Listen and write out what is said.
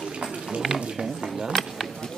Okay.